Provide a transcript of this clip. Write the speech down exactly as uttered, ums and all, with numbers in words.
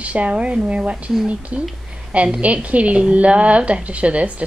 Shower and we're watching Nikki. And Aunt Katie loved, I have to show this just.